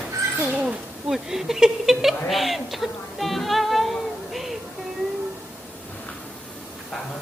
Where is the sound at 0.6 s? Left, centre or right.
Right.